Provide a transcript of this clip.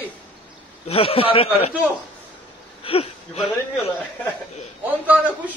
Karınları tok. Yukarıdan inmiyorlar. 10 tane kuş.